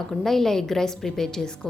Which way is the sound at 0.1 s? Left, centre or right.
Centre.